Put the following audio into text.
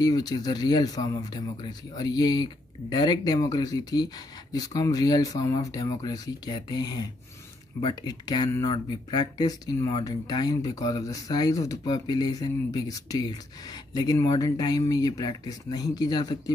Which is the real form of democracy. और ये एक डायरेक्ट डेमोक्रेसी थी जिसको हम real form of democracy कहते हैं। But it can not be practiced in modern time because of the size of the population in big states. लेकिन modern time में ये प्रैक्टिस नहीं की जा सकती।